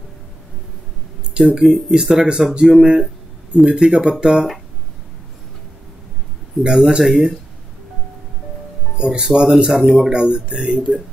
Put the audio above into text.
क्योंकि इस तरह के सब्जियों में मेथी का पत्ता डालना चाहिए। और स्वाद अनुसार नमक डाल देते हैं यहीं पे।